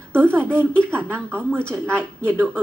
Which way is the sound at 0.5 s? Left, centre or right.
Centre.